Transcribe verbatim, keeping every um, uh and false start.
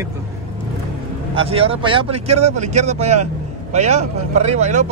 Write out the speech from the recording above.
Así, ahora para allá, para la izquierda, para la izquierda, para allá. Para allá, para, para arriba, y luego.